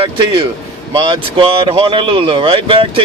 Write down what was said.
Back to you. Mod Squad Honolulu, right back to